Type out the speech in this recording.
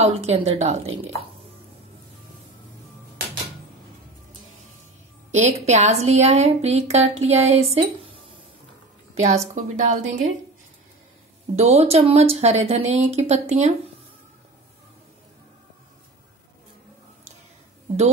Bowl के अंदर डाल देंगे। एक प्याज लिया है, बारीक काट लिया है इसे, प्याज को भी डाल देंगे। 2 चम्मच हरे धनिया की पत्तियां, 2